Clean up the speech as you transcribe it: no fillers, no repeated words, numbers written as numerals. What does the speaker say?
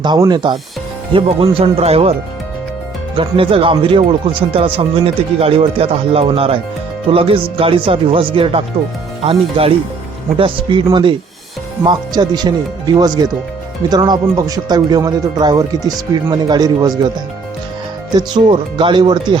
धावून येतात. हे बघून सन ड्रायव्हर घटनेचं गांभीर्य ओळखून सन त्याला समजून येते की गाडीवरती आता हल्ला होणार आहे. तो लगेच गाडीचा रिव्हर्स गिअर टाकतो आणि गाडी मोठ्या स्पीडमध्ये मागच्या दिशेने रिव्हर्स घेतो. मित्रांनो, आपण बघू शकता व्हिडिओमध्ये तो ड्रायव्हर किती स्पीडमध्ये गाडी रिव्हर्स घेत आहे. ते चोर गाडीवरती.